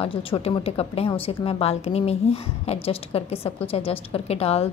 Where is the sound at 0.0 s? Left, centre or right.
Left.